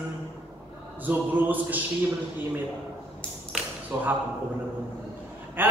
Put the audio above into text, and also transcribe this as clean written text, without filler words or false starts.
So groß geschrieben, hier mit so Haken oben und unten.